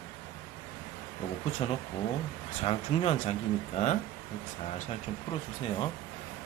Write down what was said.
요거 붙여놓고 가장 중요한 장기니까 이렇게 살살 좀 풀어주세요.